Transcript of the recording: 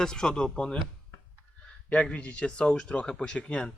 Z przodu opony, jak widzicie, są już trochę posieknięte.